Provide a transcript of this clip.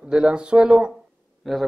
Del anzuelo. Les